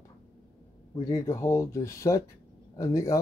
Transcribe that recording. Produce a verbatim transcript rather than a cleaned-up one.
We need to hold the set and the up.